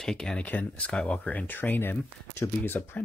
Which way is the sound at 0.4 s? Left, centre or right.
Left.